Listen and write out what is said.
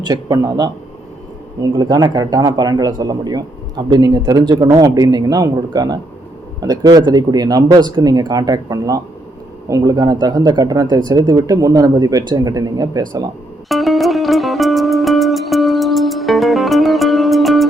Check பண்ணால் தான் உங்களுக்கான கரெக்டான பலன்களை சொல்ல முடியும். அப்படி நீங்கள் தெரிஞ்சுக்கணும் அப்படின்னீங்கன்னா உங்களுக்கான அந்த கீழே தெரியக்கூடிய நம்பர்ஸ்க்கு நீங்கள் காண்டாக்ட் பண்ணலாம். உங்களுக்கான தகுந்த கட்டணத்தை செலுத்திவிட்டு முன் அனுமதி பெற்று எங்கிட்ட நீங்கள் பேசலாம்.